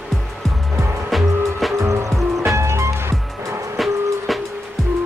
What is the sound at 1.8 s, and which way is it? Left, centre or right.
Music, right.